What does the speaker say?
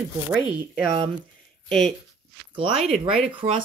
Great. It glided right across.